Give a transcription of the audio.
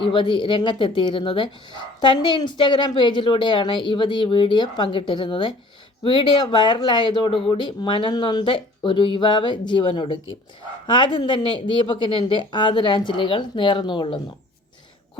യുവതി രംഗത്തെത്തിയിരുന്നത്. തന്റെ ഇൻസ്റ്റാഗ്രാം പേജിലൂടെയാണ് യുവതി വീഡിയോ പങ്കിട്ടിരുന്നത്. വീഡിയോ വൈറലായതോടുകൂടി മനംനൊന്ത് ഒരു യുവാവ് ജീവനൊടുക്കി. ആദ്യം തന്നെ ദീപകിന് എന്റെ ആദരാഞ്ജലികൾ നേർന്നുകൊള്ളുന്നു.